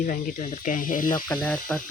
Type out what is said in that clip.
வாங்கிட்டு வந்திருக்கேன். Yellow colour, purple.